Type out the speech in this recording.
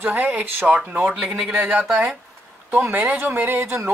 जो है एक शॉर्ट नोट लिखने के लिए जाता है। तो मैंने जो मेरे जो